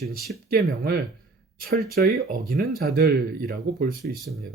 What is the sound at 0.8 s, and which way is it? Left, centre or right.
Speech, right.